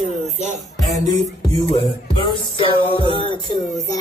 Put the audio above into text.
Yeah. And if you ever saw